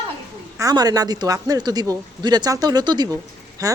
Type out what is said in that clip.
আমারে না দিত, আপনারে তো দিব, দুইটা চালতা হইলেও তো দিব। হ্যাঁ।